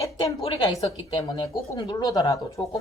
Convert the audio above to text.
앳된 뿌리가 있었기 때문에 꾹꾹 누르더라도 조금.